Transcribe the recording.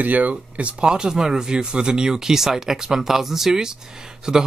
Video is part of my review for the new Keysight X1000 series. So the